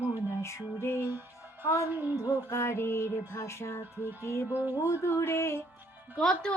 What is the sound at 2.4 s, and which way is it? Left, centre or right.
Music, left.